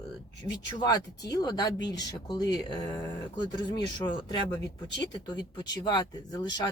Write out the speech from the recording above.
Відчувати тіло, да, більше, коли ти розумієш, що треба відпочити, то відпочивати, залишати.